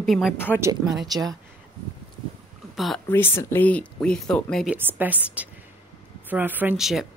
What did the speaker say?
Be my project manager, but recently we thought maybe it's best for our friendship.